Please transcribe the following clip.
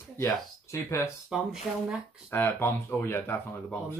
Yeah, cheapest. Bombshell next. Bombs. Oh yeah, definitely the bombshell.